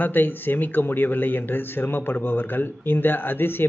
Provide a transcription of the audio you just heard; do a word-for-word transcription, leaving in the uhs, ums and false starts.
பணத்தை சேமிக்க முடியவில்லை என்று சிரமப்படுபவர்கள் இந்த அதிசய.